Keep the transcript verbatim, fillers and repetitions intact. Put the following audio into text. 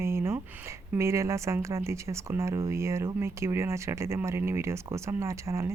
Main. మీరు ఎలా సంక్రాంతి చేసుకున్నారు ఇయర్? మీకు ఈ వీడియో నచ్చినట్లయితే మరిన్ని వీడియోస్ కోసం నా ఛానల్ని.